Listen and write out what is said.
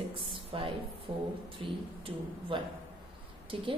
6 5 4 3 2 1, ठीक है।